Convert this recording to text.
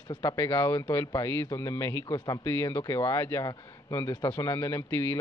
Está pegado en todo el país, donde en México están pidiendo que vaya, donde está sonando en MTV.